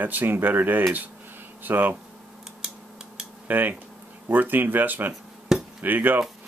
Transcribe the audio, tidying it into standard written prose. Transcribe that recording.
That's seen better days. So, hey, worth the investment. There you go.